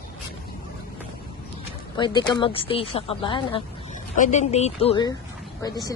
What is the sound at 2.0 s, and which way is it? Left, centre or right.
A woman's voice, centre.